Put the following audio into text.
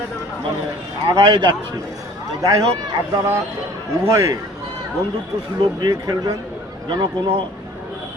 মানে আগায় যাচ্ছে। তো যাই হোক, আপনারা উভয়ে বন্ধুত্ব সুলভ নিয়ে খেলবেন, যেন কোনো।